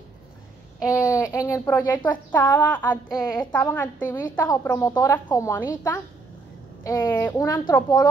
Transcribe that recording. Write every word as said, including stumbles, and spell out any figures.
Eh, en el proyecto estaba, eh, estaban activistas o promotoras como Anita, eh, una antropóloga.